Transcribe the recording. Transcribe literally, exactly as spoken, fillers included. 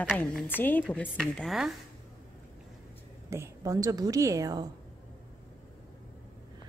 있는지 보겠습니다. 네, 먼저 물이에요.